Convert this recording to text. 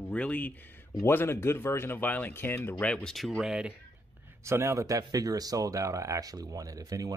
Really wasn't a good version of Violent Ken. The red was too red. So now that that figure is sold out, I actually want it. If anyone